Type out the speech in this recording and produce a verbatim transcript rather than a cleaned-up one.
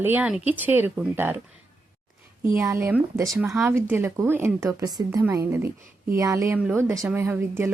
ఆలయానికి చేరుకుంటారు. ఈ ఆలయం దశమహావిద్యలకు ఎంతో ప్రసిద్ధమైనది. ఈ ఆలయంలో దశమహావిద్యలో.